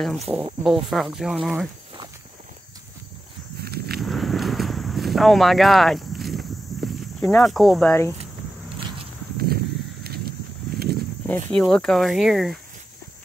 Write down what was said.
Them bullfrogs going on. Oh my God. You're not cool, buddy. If you look over here,